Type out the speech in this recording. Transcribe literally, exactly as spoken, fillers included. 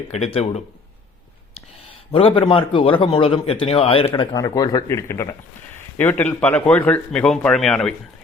கிடைத்துவிடும். முருகப்பெருமானுக்கு உலகம் முழுவதும் எத்தனையோ ஆயிரக்கணக்கான கோயில்கள் இருக்கின்றன. இவற்றில் பல கோயில்கள் மிகவும் பழமையானவை.